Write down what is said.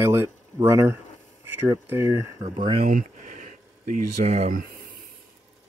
Violet runner strip there, or brown. These